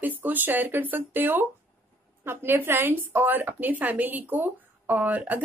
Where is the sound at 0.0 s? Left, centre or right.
Right.